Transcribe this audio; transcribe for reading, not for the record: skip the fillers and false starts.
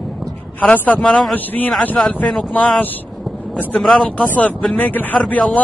حرستا 28/10/2012، استمرار القصف بالميج الحربي. الله.